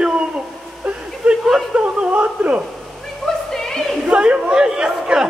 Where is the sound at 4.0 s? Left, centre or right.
Right.